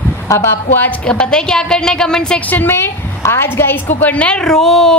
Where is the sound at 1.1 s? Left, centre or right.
Centre.